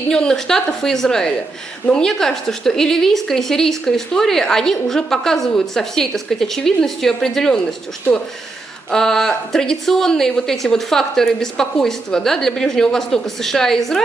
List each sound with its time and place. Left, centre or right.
0.1 s a woman's voice: centre
8.9 s a woman's voice: centre